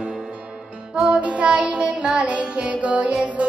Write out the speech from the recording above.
Powitajmy maleńkiego Jezusa.